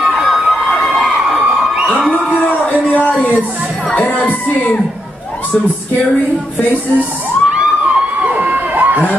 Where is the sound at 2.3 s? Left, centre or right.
Left.